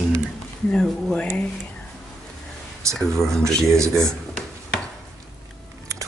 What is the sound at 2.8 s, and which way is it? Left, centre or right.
Speech, right.